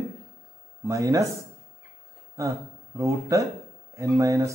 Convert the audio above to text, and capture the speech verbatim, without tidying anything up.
Minus ആ root N minus.